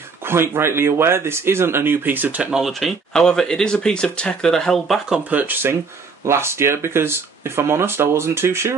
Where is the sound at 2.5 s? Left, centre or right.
Centre.